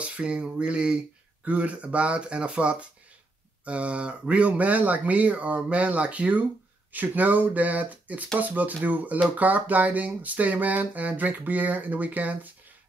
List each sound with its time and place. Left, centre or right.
0.0 s speech: right